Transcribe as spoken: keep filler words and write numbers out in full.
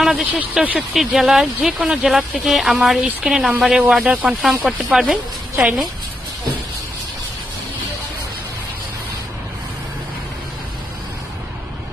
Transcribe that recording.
বাংলাদেশের চৌষট্টি জেলায় যে কোনো জেলা থেকে আমার স্ক্রিনের নাম্বারে অর্ডার কনফার্ম করতে পারবেন চাইলে।